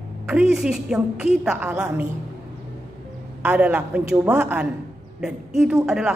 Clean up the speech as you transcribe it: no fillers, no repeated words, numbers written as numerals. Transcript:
Krisis yang kita alami adalah pencobaan dan itu adalah